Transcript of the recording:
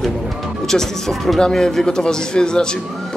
Uczestnictwo w programie w jego towarzystwie jest raczej